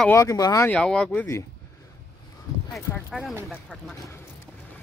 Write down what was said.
Not walking behind you. I'll walk with you. All right, sorry. I got him in the back parking lot.